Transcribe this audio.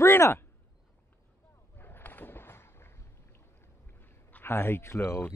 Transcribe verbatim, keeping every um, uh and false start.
Brina! Hi, Chloe.